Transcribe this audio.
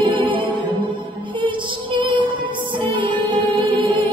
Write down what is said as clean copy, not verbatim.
Hiç kimseyi.